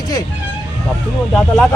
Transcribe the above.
बाप, तुम्ही म्हणता आता लाख.